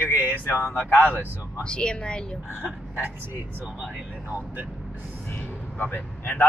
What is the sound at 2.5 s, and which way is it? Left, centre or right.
Speech, right.